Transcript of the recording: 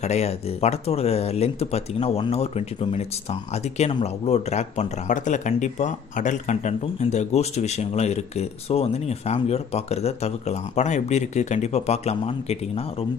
கிடையாது. படத்தோட லென்த்து பார்த்தீங்கன்னா 1 hour 22 minutes தான். அதுக்கே நம்மளை அவ்வளோ ட்ராக் பண்ணுறாங்க. படத்தில் கண்டிப்பாக அடல்ட் கண்டென்ட்டும் இந்த கோஸ்ட் விஷயங்களும் இருக்குது. ஸோ வந்து நீங்கள் ஃபேமிலியோட பார்க்குறத தவிர்க்கலாம். படம் எப்படி இருக்குது, கண்டிப்பாக பார்க்கலாமான்னு கேட்டிங்கன்னா ரொம்ப